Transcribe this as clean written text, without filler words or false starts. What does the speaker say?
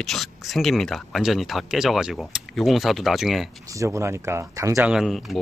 쫙 생깁니다. 완전히 다 깨져가지고. 요 공사도 나중에 지저분하니까 당장은 뭐.